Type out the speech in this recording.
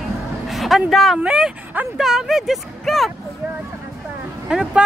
Ang dami! Ang dami! Diyos ko! Ano pa?